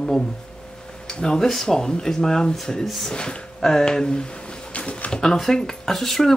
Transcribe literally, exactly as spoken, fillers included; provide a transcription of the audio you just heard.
Mum. Now this one is my auntie's, um, and I think I just really